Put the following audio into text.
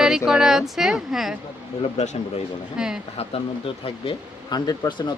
করা আছে, হ্যাঁ। এগুলো ব্রাশ এমব্রয়ডারি বলে, হ্যাঁ। হাতার মধ্যেও থাকবে 100%।